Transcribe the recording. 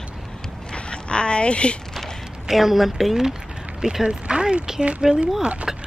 I am limping because I can't really walk.